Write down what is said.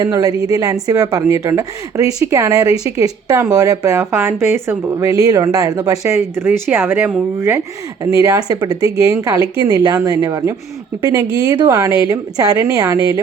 എന്നുള്ള രീതിയിൽ അൻസിബ പറഞ്ഞിട്ടുണ്ട്. ഋഷിക്കാണെങ്കിൽ ഋഷിക്ക് ഇഷ്ടം പോലെ ഫാൻ ബേസ് വെളിയിലുണ്ടായിരുന്നു. പക്ഷേ ഋഷി അവരെ മുഴുവൻ നിരാശപ്പെടുത്തി ഗെയിം കളിക്കുന്നില്ല എന്ന് തന്നെ പറഞ്ഞു. പിന്നെ ഗീതു ആണേലും ചരണി ആണേലും.